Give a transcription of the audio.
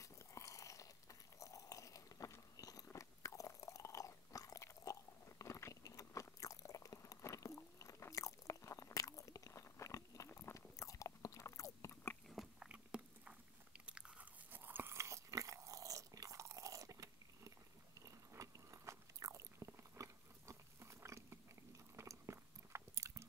(no speech)